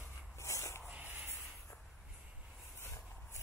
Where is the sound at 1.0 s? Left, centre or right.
Right.